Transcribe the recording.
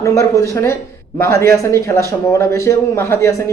নম্বর পজিশনে মাহাদি হাসানই খেলার সম্ভাবনা বেশি এবং মাহাদি হাসানই।